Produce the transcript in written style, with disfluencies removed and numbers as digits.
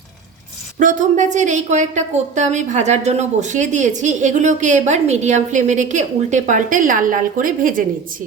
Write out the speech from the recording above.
প্রথম ব্যাচের এই কয়েকটা কোপ্তা আমি ভাজার জন্য বসিয়ে দিয়েছি। এগুলোকে এবার মিডিয়াম ফ্লেমে রেখে উল্টে পাল্টে লাল লাল করে ভেজে নিচ্ছি।